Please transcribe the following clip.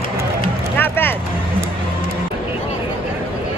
Not bad.